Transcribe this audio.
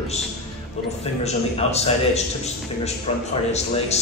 Little fingers on the outside edge, tips of the fingers, front part of his legs.